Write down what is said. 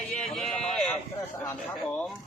เย่เย่ สะอาดครับผม